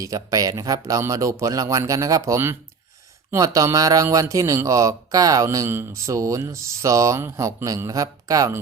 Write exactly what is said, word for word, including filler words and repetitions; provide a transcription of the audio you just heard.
กับ แปด นะครับ เรามาดูผลรางวัลกันนะครับผม งวดต่อมารางวัลที่ หนึ่ง ออก เก้า หนึ่ง ศูนย์ สอง หก หนึ่ง นะครับ เก้า หนึ่ง